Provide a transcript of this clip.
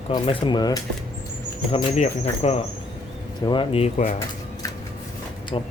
ก็ไม่เสมอ นะครับไม่เรียบนะครับ ก็ ถือว่าดีกว่า